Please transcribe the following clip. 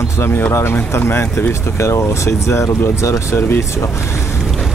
Da migliorare mentalmente, visto che ero 6-0, 2-0 al servizio.